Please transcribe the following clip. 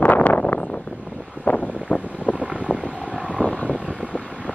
(no speech)